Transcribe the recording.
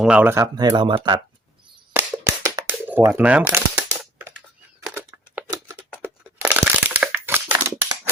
ของเราแล้วครับ ให้เรามาตัด ขวดน้ำครับ